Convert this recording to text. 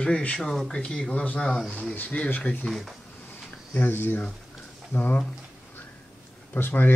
Еще какие глаза здесь, видишь, какие я сделал. Ну, посмотри.